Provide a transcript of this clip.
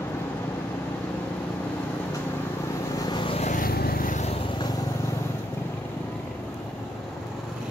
(no speech)